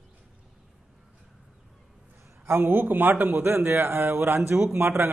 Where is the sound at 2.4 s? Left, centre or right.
Right.